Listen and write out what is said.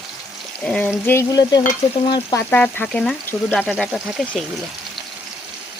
যেইগুলোতে হচ্ছে তোমার পাতা থাকে না, শুধু ডাটা ডাটা থাকে সেইগুলো।